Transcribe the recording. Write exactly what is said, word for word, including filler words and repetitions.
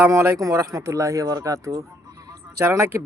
আসসালামু আলাইকুম রহমতুল্লাহি বরকাতু। যারা নাকি।